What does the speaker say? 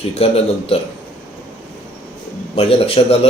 स्वीकारल्यानंतर माझ्या लक्षात आलं.